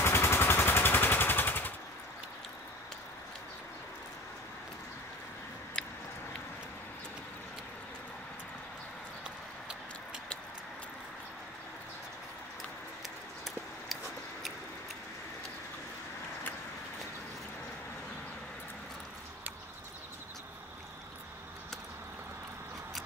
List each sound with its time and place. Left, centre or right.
0.0 s vehicle: left
5.8 s biting: centre